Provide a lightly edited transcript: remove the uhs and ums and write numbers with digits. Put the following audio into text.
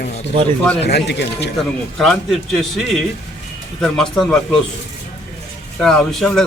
ఇతను క్రాంతి వచ్చేసి ఇతను మస్తాన్ బాగా క్లోజ్. ఆ విషయంలో.